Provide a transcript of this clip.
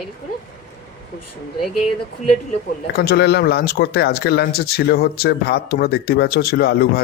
করে খুব সুন্দর, একে খুলে টুলে পড়লে। এখন চলে এলাম লাঞ্চ করতে। আজকের লাঞ্চে ছিল হচ্ছে ভাত, তোমরা দেখতেই পাচ্ছ, ছিল আলু।